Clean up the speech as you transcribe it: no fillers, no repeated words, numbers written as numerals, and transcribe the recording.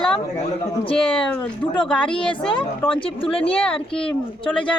যে দুটো গাড়ি এসে টনচিপ তুলে নিয়ে আর কি চলে যায়।